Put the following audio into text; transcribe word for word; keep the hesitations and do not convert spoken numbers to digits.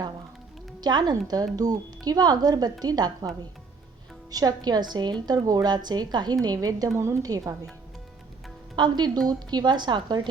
त्यानंतर धूप किंवा अगरबत्ती दाखवावी. शक्य असेल तर गोडाचे काही नैवेद्य म्हणून ठेवावे. अगदी दूध किंवा साखर.